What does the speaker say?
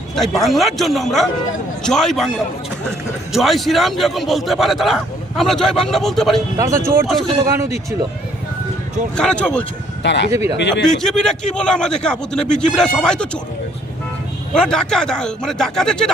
তাই বাংলার জন্য আমরা জয় বাংলা বলছি। জয় শ্রীরাম যেরকম বলতে পারে তারা, আমরা জয় বাংলা বলতে পারি। তারা তো চোর চোর স্লোগানও দিচ্ছিল। কারা চোর বলছে? তারা। বিজেপিরা। বিজেপিরা কি বলে আমাদেরকে আপত্তি নেই, বিজেপিরা সবাই তো চোর। ওরা ডাকাত, মানে ডাকাতের চেয়ে।